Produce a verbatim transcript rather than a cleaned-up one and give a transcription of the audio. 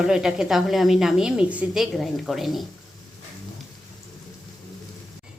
এটাকে তাহলে আমি নামিয়ে মিক্সিতে গ্রাইন্ড করে নিই।